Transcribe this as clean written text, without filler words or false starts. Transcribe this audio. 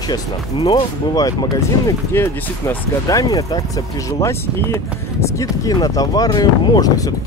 Честно. Но бывают магазины, где действительно с годами эта акция прижилась, и скидки на товары можно все-таки.